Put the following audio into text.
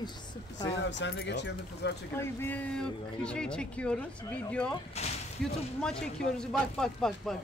Hüseyin abi sen de geç yanında fotoğraf çekelim. Ay bir şey çekiyoruz, video. YouTube'uma çekiyoruz. Bak bak bak bak.